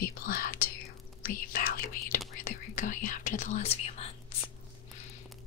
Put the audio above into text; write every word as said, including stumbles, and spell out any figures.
People had to reevaluate where they were going after the last few months.